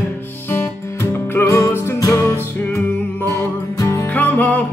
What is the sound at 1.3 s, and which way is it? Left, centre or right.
Music, left.